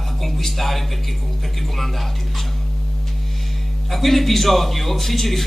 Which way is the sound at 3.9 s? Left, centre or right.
Centre.